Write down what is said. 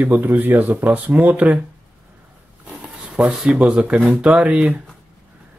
Спасибо, друзья, за просмотры. Спасибо за комментарии.